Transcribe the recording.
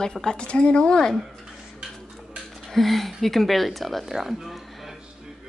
I forgot to turn it on. You can barely tell that they're on.